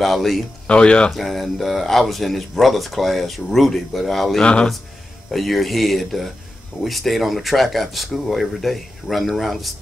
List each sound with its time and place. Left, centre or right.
0.0 s speech: centre
0.7 s speech: left
1.1 s speech: centre
4.4 s speech: centre
5.3 s speech: centre